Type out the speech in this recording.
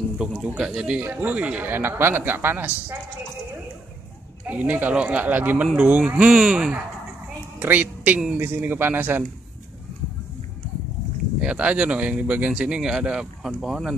Mendung juga, jadi wih, enak banget, nggak panas. Ini kalau nggak lagi mendung, keriting di sini kepanasan. Lihat aja dong, yang di bagian sini nggak ada pohon-pohonan.